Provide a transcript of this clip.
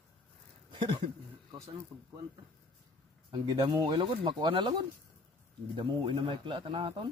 Kausa nang pagkuan ta. An gidamo lugod, makuha na lugod. An gidamo na may kla tanaton.